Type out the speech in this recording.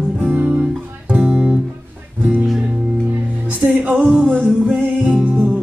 Stay over the rainbow.